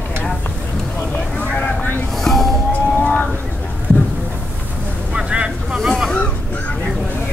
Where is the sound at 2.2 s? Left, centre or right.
Centre.